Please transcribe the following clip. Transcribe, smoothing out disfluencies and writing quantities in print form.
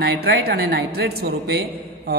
Nitrite અને nitrate સ્વરૂપે.